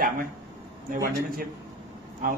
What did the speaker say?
จักไหม ใน ONE Championship เอา